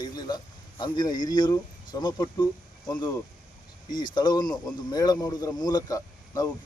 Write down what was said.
ಇರಲಿಲ್ಲ. ಅಂದಿನ ಹಿರಿಯರು ಶ್ರಮಪಟ್ಟು ಒಂದು ಈ ಸ್ಥಳವನ್ನು ಒಂದು ಮೇಳ ಮಾಡುವುದರ ಮೂಲಕ ನಾವು.